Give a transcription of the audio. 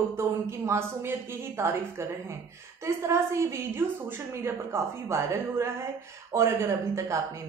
तो उनकी मासूमियत की ही तारीफ कर रहे हैं। तो इस तरह से ये video social media पर काफी वायरल हो रहा है। और अगर अभी तक आपने